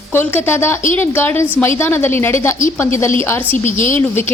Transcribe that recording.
ಕೋಲ್ಕತಾದ Eden gardens ಮೈದಾನದಲ್ಲಿ ನಡೆದ ಈ ಪಂದ್ಯದಲ್ಲಿ ಆರ್ಸಿಬಿ 7 ವಿಕೆಟ್.